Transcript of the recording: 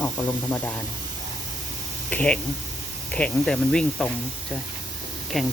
ออกอารมณ์ธรรมดานะ แข็ง แข็งแต่มันวิ่งตรงใช่ แข็ง